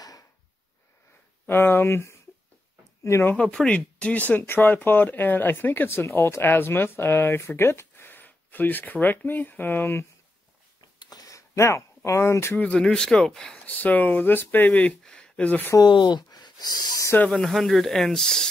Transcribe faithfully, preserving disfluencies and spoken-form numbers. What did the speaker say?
Um, you know, a pretty decent tripod, and I think it's an alt azimuth. I forget. Please correct me. Um, now, on to the new scope. So this baby is a full seven hundred and